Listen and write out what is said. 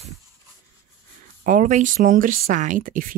Always longer side if